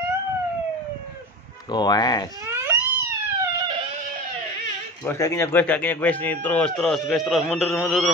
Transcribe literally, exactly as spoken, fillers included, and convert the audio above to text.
Goes. Goes kakinya, goes kakinya, goes nih, terus, terus, goes terus, mundur, mundur, terus.